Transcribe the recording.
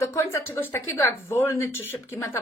Do końca czegoś takiego jak wolny czy szybki metabolizm.